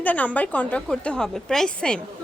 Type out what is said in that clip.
Number contact করতে হবে, price same.